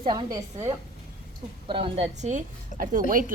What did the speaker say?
7 days சூப்பராக வந்தாச்சு. அடுத்து ஒயிட்.